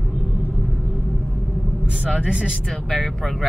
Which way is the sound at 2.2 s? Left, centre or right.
Centre.